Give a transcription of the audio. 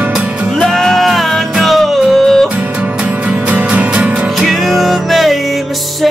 I know you made me.